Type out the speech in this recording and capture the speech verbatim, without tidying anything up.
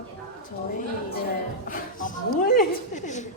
저희 이제 아, 뭐해?